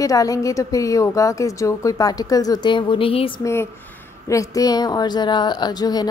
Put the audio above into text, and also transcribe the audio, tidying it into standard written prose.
डालेंगे तो फिर ये होगा कि जो कोई पार्टिकल्स होते हैं वो नहीं इसमें रहते हैं और ज़रा जो है ना।